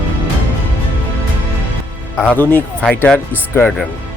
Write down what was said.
আধুনিক fighter squadron.